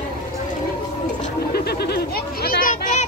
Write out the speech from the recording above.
Ini jaket.